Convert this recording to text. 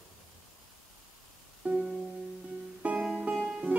(no speech)